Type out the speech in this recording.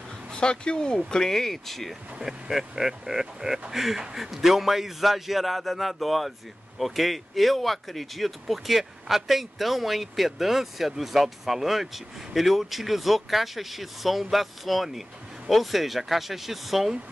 Só que o cliente deu uma exagerada na dose, ok? Eu acredito, porque até então a impedância dos alto-falantes, ele utilizou caixas de som da Sony, ou seja, caixas de som.